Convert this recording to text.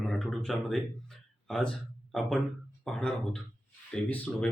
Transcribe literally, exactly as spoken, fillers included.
Marathi YouTube चॅनलमध्ये आज आपण पाहणार आहोत तेवीस नोव्हेंबर.